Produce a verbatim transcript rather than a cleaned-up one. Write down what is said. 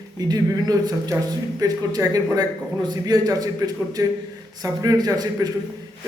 ED বিভিন্ন chargesheet পেশ করছে একের পর এক, কখনো সিবিআই চার্জশিট পেশ করছে, সাপ্লিমেন্টারি চার্জশিট পেশ করছে।